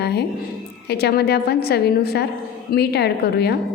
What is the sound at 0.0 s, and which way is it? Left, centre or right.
A woman's voice, left.